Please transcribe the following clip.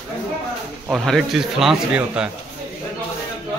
और हर एक चीज़ फ्लांस भी होता है।